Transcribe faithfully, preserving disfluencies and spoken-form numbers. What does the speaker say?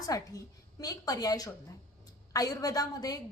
साठी मी एक पर्याय शोधलाय आयुर्वेदामध्ये.